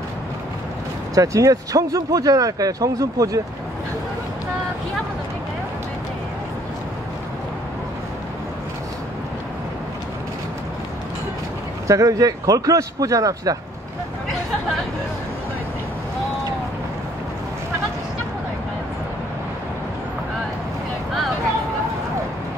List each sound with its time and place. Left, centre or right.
1.1 s speech: right
11.9 s speech: right